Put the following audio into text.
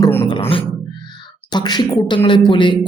ഡ്രോണുകളാണ്. പക്ഷിക്കൂട്ടങ്ങളെപ്പോലെ.